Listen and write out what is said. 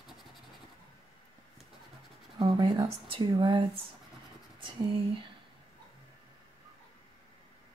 Oh wait, that's two words. T.